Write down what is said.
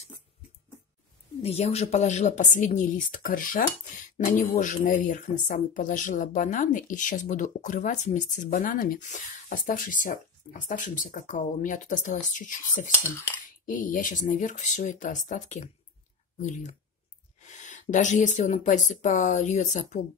Я уже положила последний лист коржа. На него же наверх, на самый, положила бананы. И сейчас буду укрывать вместе с бананами оставшимся какао. У меня тут осталось чуть-чуть совсем. И я сейчас наверх все это остатки вылью. Даже если он польется по